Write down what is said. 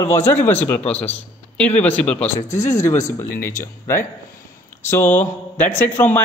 Was a reversible process, irreversible process. This is reversible in nature, right? So that's it from my